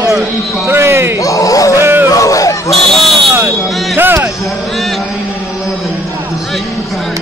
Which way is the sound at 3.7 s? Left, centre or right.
Centre.